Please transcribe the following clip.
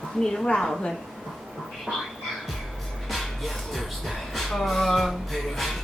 มีเรื่องราวเหรอเพื่อน เออ